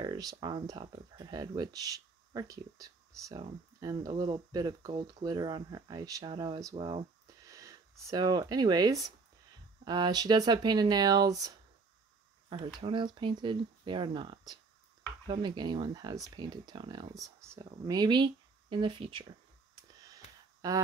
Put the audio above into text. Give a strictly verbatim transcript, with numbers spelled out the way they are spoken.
On top of her head, which are cute. So, and a little bit of gold glitter on her eyeshadow as well. So anyways, uh, she does have painted nails. Are her toenails painted? They are not. I don't think anyone has painted toenails. So maybe in the future. Uh,